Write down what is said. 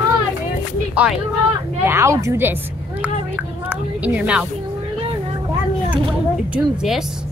All right, now do this in your mouth. Do this.